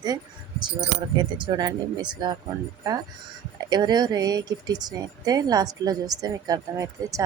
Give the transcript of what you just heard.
చివరి వరకు అయితే చూడండి, మిస్ కాకుండా. ఎవరెవరు ఏ గిఫ్ట్ ఇచ్చినా అయితే లాస్ట్లో చూస్తే మీకు అర్థమవుతుంది.